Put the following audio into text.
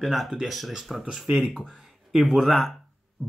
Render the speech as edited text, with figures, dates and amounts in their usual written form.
Campionato di essere stratosferico e vorrà